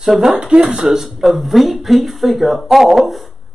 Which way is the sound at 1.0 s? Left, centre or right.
Centre.